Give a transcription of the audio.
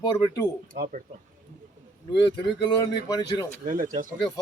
Power పెట్టు. పెడతాం. నువ్వే తెలివికలో నీకు పనిచ్చినావు. లేదు, చేస్తాం. ఓకే.